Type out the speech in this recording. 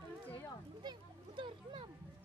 Bentar, 6.